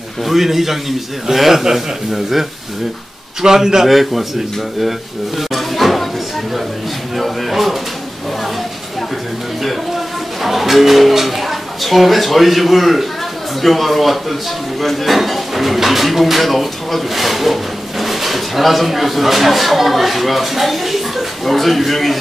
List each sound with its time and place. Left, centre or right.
0.2 s a man's voice: centre
3.4 s a man's voice: centre
3.8 s speech: centre
5.5 s a sound: centre
7.2 s speech: centre
9.6 s speech: centre